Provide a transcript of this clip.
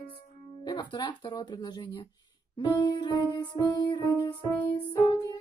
И повторяем второе предложение. Ми, ре, диез, ми, ре, диез, ми, соль, диез.